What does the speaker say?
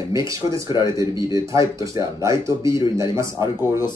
メキシコで作られているビールで、タイプとしてはライトビールになります。アルコール度数。